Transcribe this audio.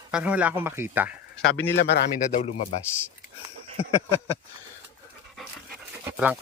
Parang wala akong makita. Sabi nila marami na daw lumabas. Prank.